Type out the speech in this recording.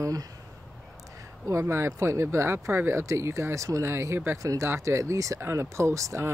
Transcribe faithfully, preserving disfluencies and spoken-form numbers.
Or my appointment, but I'll probably update you guys when I hear back from the doctor, at least on a post on.